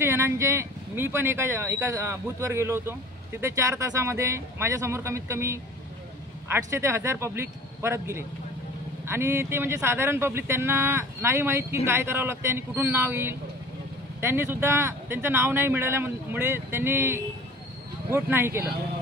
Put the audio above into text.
जणांचे मी पण एका एका बूथवर गेलो होतो, तिथे 4 तासामध्ये माझ्यासमोर कमीत कमी 800 ते 1000 पब्लिक परत गेले. आणि ते म्हणजे साधारण पब्लिक, त्यांना नाही माहीत की काय करावं लागते आणि कुठून नाव येईल. त्यांनीसुद्धा त्यांचं नाव नाही मिळाल्यामुळे त्यांनी वोट नाही केलं.